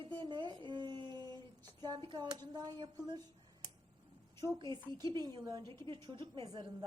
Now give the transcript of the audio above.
Bedene çitlenbik ağacından yapılır. Çok eski, 2000 yıl önceki bir çocuk mezarından.